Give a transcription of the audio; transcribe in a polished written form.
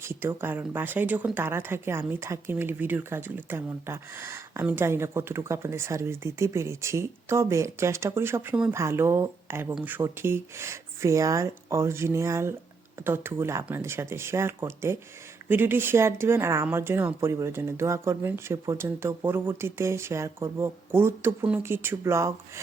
দুঃখিত, কারণ বাসায় যখন তারা থাকে, আমি থাকি মিলে ভিডিওর কাজগুলো তেমনটা আমি জানি না কতটুকু আপনাদের সার্ভিস দিতে পেরেছি। তবে চেষ্টা করি সবসময় ভালো এবং সঠিক, ফেয়ার, অরিজিনাল তথ্যগুলো আপনাদের সাথে শেয়ার করতে। ভিডিওটি শেয়ার দিবেন আর আমার জন্য, আমার পরিবারের জন্য দোয়া করবেন। সে পর্যন্ত পরবর্তীতে শেয়ার করব গুরুত্বপূর্ণ কিছু ব্লগ।